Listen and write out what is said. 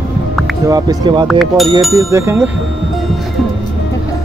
जब आप इसके बाद एक और ये पीस देखेंगे।